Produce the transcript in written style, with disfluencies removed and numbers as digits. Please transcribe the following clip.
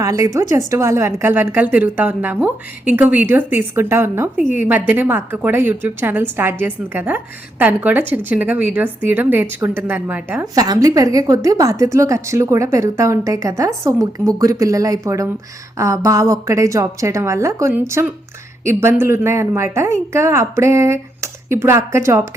రాలేదు. జస్ట్ వాళ్ళు వెనకాల వెనకాల తిరుగుతూ ఉన్నాము. ఇంకా వీడియోస్ తీసుకుంటా ఉన్నాం. ఈ మధ్యనే మా అక్క కూడా YouTube channel start చేసింది కదా, తను కూడా చిన్న చిన్నగా వీడియోస్ తీయడం నేర్చుకుంటుంది అనమాట. ఫ్యామిలీ పెరిగే కొద్దీ బాధ్యతలు, ఖర్చులు కూడా పెరుగుతూ ఉంటాయి కదా. సో ముగ్గురు పిల్లలు అయిపోవడం, బావ ఒక్కడే జాబ్ చేయడం వల్ల కొంచెం ఇబ్బందులు ఉన్నాయన్నమాట. ఇంకా అప్పుడే ఇప్పుడు అక్క జాబ్కి